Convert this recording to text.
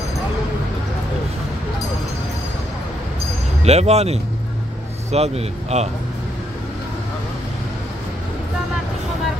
ლევანი, სად მიდი? აა.